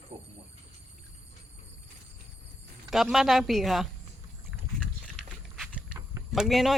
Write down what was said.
กลับมาทางพี่ค่ะ บักน้อ